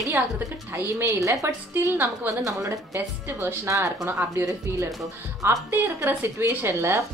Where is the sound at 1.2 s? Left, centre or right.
Right.